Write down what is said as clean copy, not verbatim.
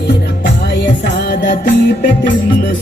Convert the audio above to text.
ಪಾಯಸಾದ ತೀಪೆ ತಿರ್ಲು.